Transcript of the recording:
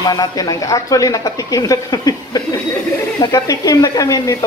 Natin ang actually nakatikim na kami. Nakatikim na kami nito.